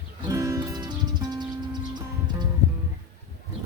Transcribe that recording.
(no speech)